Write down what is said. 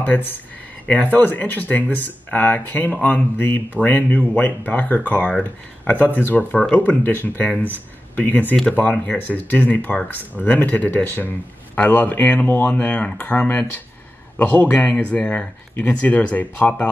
Poppets. And I thought it was interesting, this came on the brand new white backer card. I thought these were for open edition pins, but you can see at the bottom here it says Disney Parks Limited Edition. I love Animal on there and Kermit. The whole gang is there. You can see there's a pop-out.